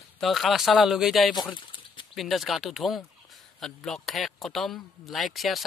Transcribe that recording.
তো কালাৰ চালাৰ লগাই এতিয়া এই পুখুৰীত বিন্দাছ গাটো ধুওঁ। ব্লগ শেষ খতম। Like, share.